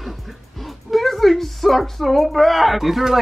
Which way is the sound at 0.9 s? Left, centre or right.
Centre.